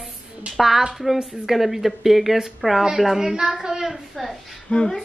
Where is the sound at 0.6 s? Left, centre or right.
Centre.